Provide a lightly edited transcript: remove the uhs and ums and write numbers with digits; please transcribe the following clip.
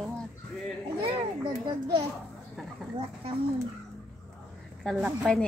Ayo, dodoge. Buat tamu. Kalak pai ne.